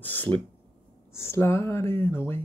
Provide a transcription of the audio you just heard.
Slip, sliding away.